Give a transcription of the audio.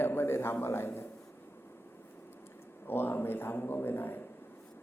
ไม่ได้ทำอะไรเนี่ย ว่าไม่ทำก็ไม่ได้